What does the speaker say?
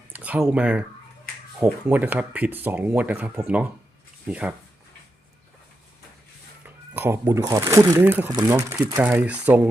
เข้ามา 6 งวดนะครับ ผิด 2 งวดนะครับผมเนาะนี่ครับ ขอบบุญขอบคุณด้วยครับผมเนาะที่ตายทรง